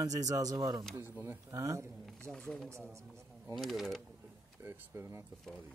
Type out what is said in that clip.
Məncə icazə var ona. Biz bunu Hə? İcazə olması lazım. Ona görə eksperiment aparırıq.